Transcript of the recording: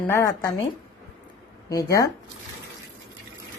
आता मी याच्यात.